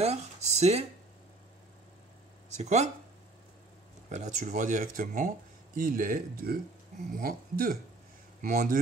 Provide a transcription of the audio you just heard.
C'est quoi? Ben là, tu le vois directement, il est de moins 2. Moins 2.